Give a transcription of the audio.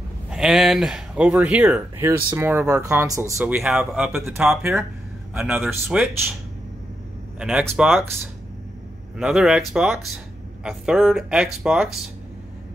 And over here, here's some more of our consoles. So we have up at the top here, another Switch, an Xbox, another Xbox, a third Xbox,